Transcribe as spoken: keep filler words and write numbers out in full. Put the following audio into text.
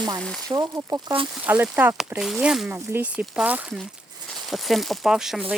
Нема нічого поки, але так приємно, в лісі пахне оцим опавшим.